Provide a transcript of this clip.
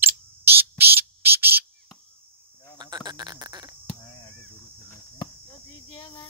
ᱦᱮᱸ, ᱟᱹᱰᱤ ᱫᱩᱨᱩᱵ ᱠᱟᱱᱟ ᱥᱮ᱾